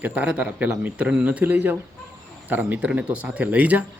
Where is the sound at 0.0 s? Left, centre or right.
Right.